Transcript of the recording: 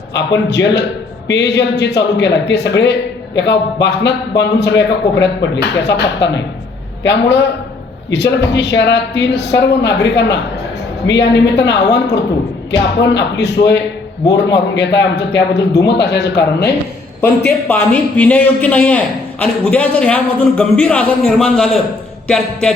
आपण पेयजल जे चालू केलं आहे ते सगळे एका बासनात बांधून सगळे एका कोपऱ्यात पडले, त्याचा पत्ता नाही. त्यामुळं इचलकरंजी शहरातील सर्व नागरिकांना मी या निमित्तानं आवाहन करतो की आपण आपली सोय बोर मारून घेताय, आमचं त्याबद्दल दुमत असायचं कारण नाही, पण ते पाणी पिण्यायोग्य नाही आहे आणि उद्या जर ह्यामधून गंभीर आजार निर्माण झालं त्या त्या.